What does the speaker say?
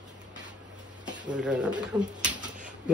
मिल रहा है ना देखो।